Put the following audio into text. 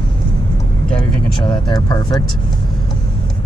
Gabby, if you can show that there, perfect.